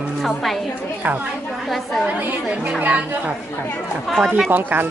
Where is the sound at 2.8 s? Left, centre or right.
Right.